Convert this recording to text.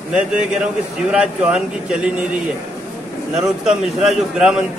मैं तो ये कह रहा हूँ कि शिवराज चौहान की चली नहीं रही है। नरोत्तम मिश्रा जो गृह मंत्री।